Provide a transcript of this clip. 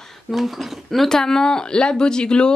Donc notamment la Body Glow.